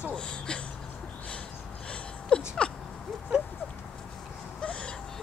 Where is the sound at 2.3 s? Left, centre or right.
Left.